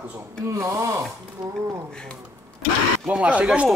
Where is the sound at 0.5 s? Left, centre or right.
Right.